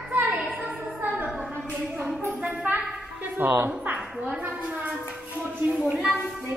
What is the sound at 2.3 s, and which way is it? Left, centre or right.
Music, right.